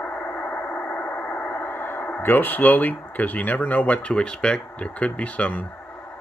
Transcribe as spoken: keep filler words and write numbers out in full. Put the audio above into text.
Go slowly, 'cause you never know what to expect. There could be some